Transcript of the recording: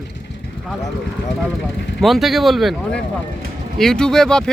ভালো ভালো। মন থেকে বলবেন? অনেক ভালো। ইউটিউবে বা।